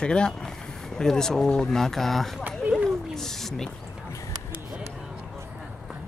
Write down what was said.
Check it out. Look at this old Naga snake.